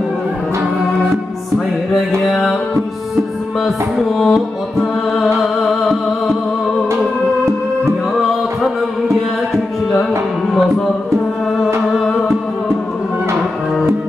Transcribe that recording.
Sayragan qush suzmasmi ota, yo tanimga ko'klam mozorda.